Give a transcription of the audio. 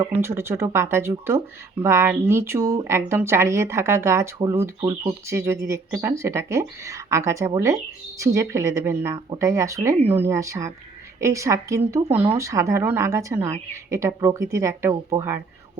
এরকম ছোট ছোট পাতাযুক্ত বা নিচু একদম চাড়িয়ে থাকা গাছ হলুদ ফুল ফুটছে যদি দেখতে পান, সেটাকে আগাছা বলে ছিঁড়ে ফেলে দেবেন না, ওটাই আসলে নুনিয়া শাক। এই শাক কিন্তু কোনো সাধারণ আগাছা নয়, এটা প্রকৃতির একটা উপহার।